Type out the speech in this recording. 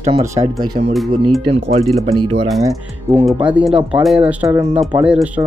Customer satisfaction முடிவு NEET and குவாலிட்டியில் பண்ணிக்கிட்டு வராங்க. இவங்க பார்த்தீங்கன்னா பழைய ரெஸ்டாரண்ட் தான், பழைய ரெஸ்டாரண்ட்.